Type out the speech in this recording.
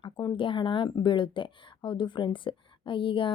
ಅಕೌಂಟ್ಗೆ ಹಣ ಬೀಳುತ್ತೆ. ಹೌದು ಫ್ರೆಂಡ್ಸ್, ಈಗ.